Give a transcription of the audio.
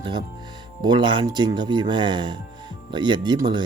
นะครับ โบราณจริงครับพี่แม่ ละเอียดยิบมาเลย